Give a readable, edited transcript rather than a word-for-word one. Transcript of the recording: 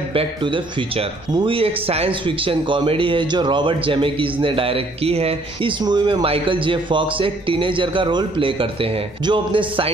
Back to the future. Movie एक science fiction comedy है जो रॉबर्ट जेमेकिस ने डायरेक्ट की है। इस मूवी में माइकल जे फॉक्स एक टीनेजर का रोल प्ले करते हैं जो अपने